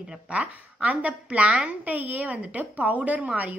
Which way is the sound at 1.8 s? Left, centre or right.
Right.